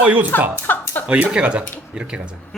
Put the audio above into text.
이거 좋다. 이렇게 가자. 이렇게 가자.